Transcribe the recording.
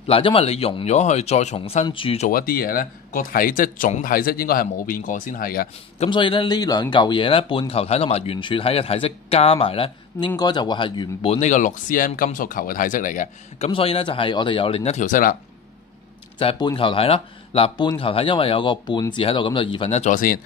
嗱，因為你溶咗去，再重新鑄造一啲嘢咧，個體積總體積應該係冇變過先係嘅。咁所以咧，呢兩嚿嘢咧，半球體同埋圓柱體嘅體積加埋咧，應該就會係原本呢個6 cm 金屬球嘅體積嚟嘅。咁所以咧就係我哋有另一條式啦，就係半球體啦。嗱，半球體因為有個半字喺度，咁就1/2咗先。